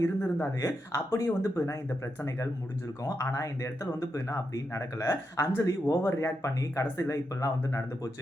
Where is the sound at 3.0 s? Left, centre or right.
Left.